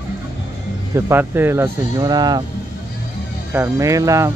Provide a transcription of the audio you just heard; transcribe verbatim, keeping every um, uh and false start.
De parte de la señora Carmela.